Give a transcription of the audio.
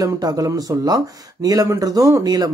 அகலம்னு சொல்லலாம். நீளம்ன்றதும் நீளம்.